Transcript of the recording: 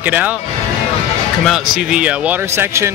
Get out, come out, see the water section.